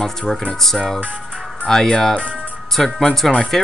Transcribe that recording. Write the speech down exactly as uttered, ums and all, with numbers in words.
Month to work on it, so I uh, took went to one of my favorite.